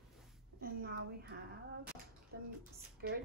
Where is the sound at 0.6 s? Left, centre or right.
Right.